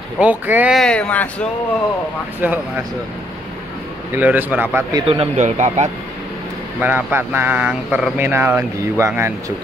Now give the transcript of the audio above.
Oke, masuk, masuk, masuk. Iki lurus merapat 76 dol 4 merapat nang terminal Giwangan.